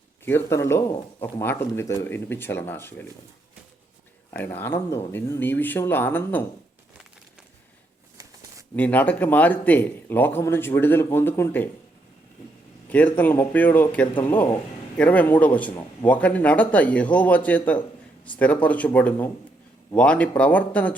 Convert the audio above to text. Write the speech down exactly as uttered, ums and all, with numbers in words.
కీర్తనలో ఒక మాట ఉంది, మీతో వినిపించాలని ఆశ కలిగి ఉంది. ఆయన ఆనందం, నిన్ను నీ విషయంలో ఆనందం. నీ నడక మారితే, లోకం నుంచి విడుదల పొందుకుంటే. కీర్తనలు ముప్పై ఏడో కీర్తనలో ఇరవై మూడో వచనం, ఒకని నడత యెహోవా చేత స్థిరపరచబడును, వాని ప్రవర్తన.